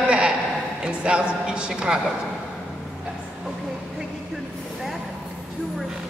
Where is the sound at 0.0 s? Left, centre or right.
Right.